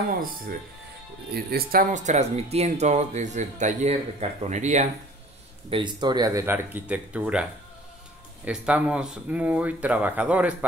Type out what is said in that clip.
Estamos transmitiendo desde el taller de cartonería de Historia de la Arquitectura. Estamos muy trabajadores.